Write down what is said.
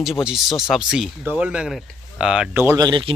2500 সাবসি। Double magnet. R double magnet.